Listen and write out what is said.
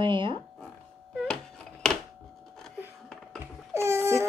뭐예요?